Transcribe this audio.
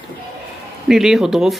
Nili hodof.